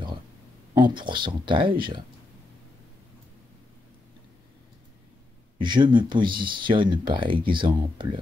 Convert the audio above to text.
En pourcentage. Je me positionne par exemple.